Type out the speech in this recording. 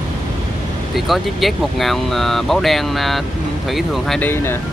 Thì có chiếc Z1000 báo đen Thủy thường hay đi nè.